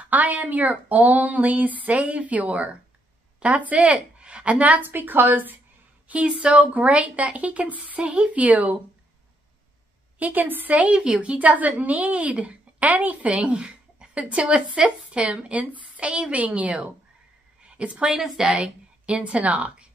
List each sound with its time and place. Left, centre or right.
0.1 s a woman's voice: right
4.8 s a woman's voice: right
6.0 s a woman's voice: right
10.1 s a woman's voice: right